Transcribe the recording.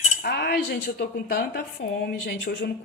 Ai, gente, eu tô com tanta fome, gente. Hoje eu não